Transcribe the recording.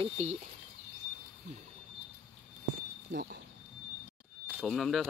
เป็นตีเนาะ ถมนำเด้อ